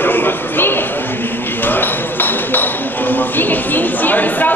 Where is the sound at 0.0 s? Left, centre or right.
Left.